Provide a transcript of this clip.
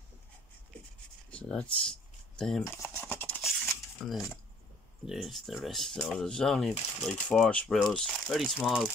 So that's them, and then there's the rest. So there's only like 4 sprues, very small.